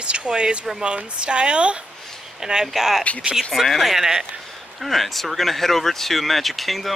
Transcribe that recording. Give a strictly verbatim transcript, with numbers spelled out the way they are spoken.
Toys Ramones style, and I've got Pizza, Pizza Planet. Planet. All right, so we're gonna head over to Magic Kingdom.